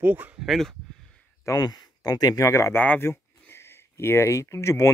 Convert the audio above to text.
pouco, vendo? Então, tá um tempinho agradável. E aí, tudo de bom.